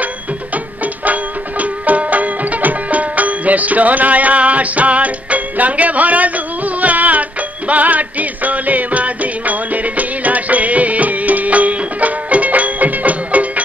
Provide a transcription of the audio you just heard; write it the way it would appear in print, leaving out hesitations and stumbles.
জ্যেষ্ঠ নায়াসার গাঙ্গে ভরা জুয়ার, বাটি চলে মাঝি মনের বিলাসে।